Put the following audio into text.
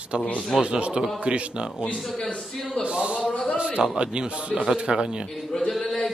Стало возможно, что Кришна, он стал одним с Радхарани.